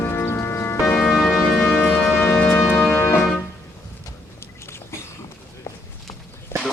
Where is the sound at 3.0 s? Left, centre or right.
Left.